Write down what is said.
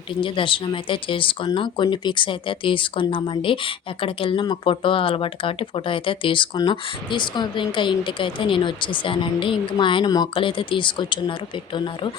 దర్శనం అయితే చేసుకున్నాం. కొన్ని పిక్స్ అయితే తీసుకున్నామండి. ఎక్కడికి వెళ్ళినా మాకు ఫోటో అలవాటు కాబట్టి ఫోటో అయితే తీసుకున్నాం. తీసుకుని ఇంకా ఇంటికైతే నేను వచ్చేసానండి. ఇంకా మా ఆయన మొక్కలు అయితే తీసుకొచ్చున్నారు, పెట్టున్నారు.